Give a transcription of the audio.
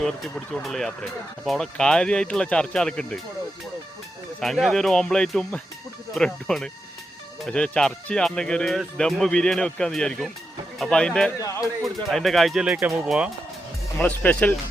ഉയർത്തി പിടിച്ചുകൊണ്ടുള്ള യാത്രയാണ്. അപ്പോൾ അവിടെ കാര്യമായിട്ടുള്ള ചർച്ച നടക്കുന്നുണ്ട്. സംഗതി ഒരു ഓംപ്ലേറ്റും ബ്രെഡുമാണ്. പക്ഷേ ചർച്ചയാണെങ്കിൽ ഒരു ദമ്മ് ബിരിയാണി വെക്കാന്ന് വിചാരിക്കും. അപ്പോൾ അതിന്റെ കാഴ്ചയിലേക്ക് നമുക്ക് പോകാം. നമ്മളെ സ്പെഷ്യൽ.